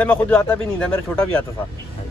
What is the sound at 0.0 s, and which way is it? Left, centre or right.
Speech, centre.